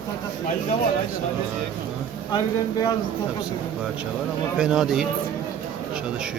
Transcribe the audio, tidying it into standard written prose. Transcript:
Ali'de var, Ali'den beyaz Tabii sıfır parça var ama fena değil. Çalışıyor.